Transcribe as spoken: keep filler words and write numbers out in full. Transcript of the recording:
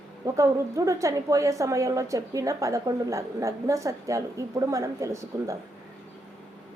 ఒక వృద్ధుడు చనిపోయే సమయంలో చెప్పిన పదకొండు నగ్న సత్యాలు ఇప్పుడు మనం తెలుసుకుందాం.